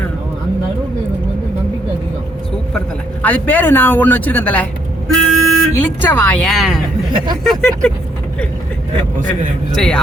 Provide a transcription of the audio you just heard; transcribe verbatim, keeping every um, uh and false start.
அவன் அந்த அளவுக்கு எனக்கு வந்து நம்பிக்கை அதிகம். சூப்பர் தல. அது பேரு நான் ஒண்ணு வச்சிருக்கேன் தல, இளிச்ச வாயன். சரி.